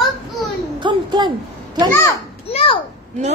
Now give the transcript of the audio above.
Open. Come climb. Climb. No, no. No.